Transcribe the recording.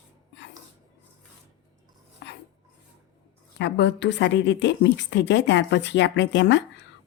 આ બધું સારી રીતે મિક્સ થઈ જાય ત્યાર પછી આપણે તેમાં